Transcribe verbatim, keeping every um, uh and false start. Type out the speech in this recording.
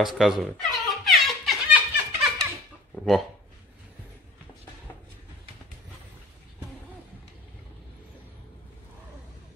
Рассказывай. Во.